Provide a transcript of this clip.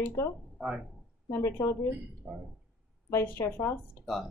Rico? Aye. Member Killebrew? Aye. Vice Chair Frost? Aye.